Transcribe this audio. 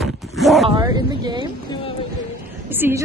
Are in the game. You see,